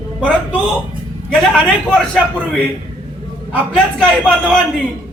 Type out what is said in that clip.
परंतु गेल्या अनेक वर्षापूर्वी आपल्याच काही बांधवांनी.